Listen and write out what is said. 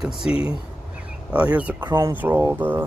Can see, here's the chrome for all the